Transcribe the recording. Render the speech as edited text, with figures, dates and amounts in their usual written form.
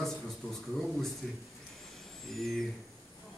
В Ростовской области. И